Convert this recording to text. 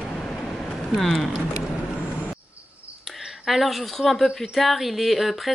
Alors je vous retrouve un peu plus tard, il est presque